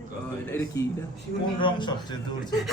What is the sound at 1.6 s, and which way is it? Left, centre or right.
Speech, centre.